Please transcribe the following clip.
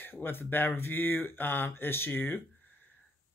With the bad review issue.